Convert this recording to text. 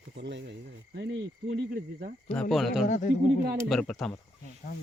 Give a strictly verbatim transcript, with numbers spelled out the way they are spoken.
नाही नाही, तोंड इकडेच तिचा. नाही, पाहू ना तोंड. तिकडून इकडे आलेलं. बरोबर, थांबा.